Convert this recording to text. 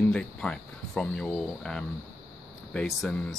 Inlet pipe from your basins.